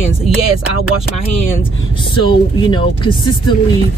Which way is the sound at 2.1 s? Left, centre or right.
Centre.